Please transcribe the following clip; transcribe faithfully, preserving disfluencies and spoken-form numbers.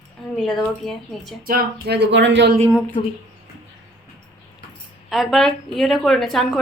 আমি মিলে দেবো গিয়ে নিচে। চ, গরম জল দিয়ে মুখ ধুবি। একবার ইয়েটা করে নে, চান করে।